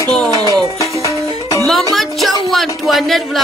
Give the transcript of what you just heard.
Oh. Maman Tchaou Antoinette, vous la